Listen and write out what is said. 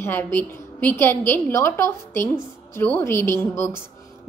Habit. We can gain lot of things through reading books.